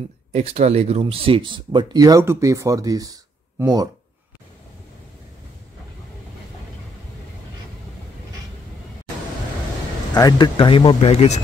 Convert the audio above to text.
Extra legroom seats, but you have to pay for this more. At the time of baggage